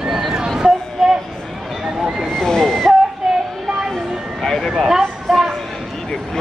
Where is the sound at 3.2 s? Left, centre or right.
Centre.